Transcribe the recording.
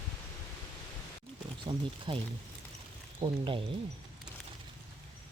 ดอกซ้ำเห็ดไข่เลย ปนได้เลย